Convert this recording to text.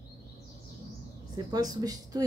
Você pode substituir.